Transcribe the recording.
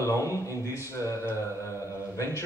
Alone in this venture.